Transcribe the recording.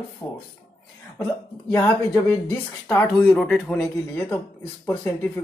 Force. मतलब यहाँ पे जब ये डिस्क स्टार्ट हुई रोटेट होने के लिए, तो इस पर सेंट्रीफ्यूगल।